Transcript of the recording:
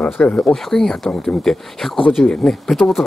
ですけど、お、100円やと思って見て、150円ね、ペットボトル。